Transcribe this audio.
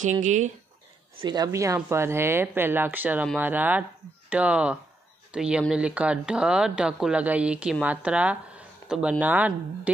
लिखेंगे। फिर अब यहाँ पर है पहला अक्षर हमारा ड, तो ये हमने लिखा ढ, ढ को लगाई की मात्रा तो बना।